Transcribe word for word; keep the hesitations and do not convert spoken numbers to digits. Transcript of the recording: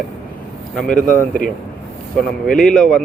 நம்ம இருந்தால் தான் தெரியும். ஸோ நம்ம வெளியில்.